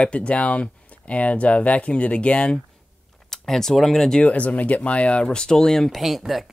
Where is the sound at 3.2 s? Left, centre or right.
Centre.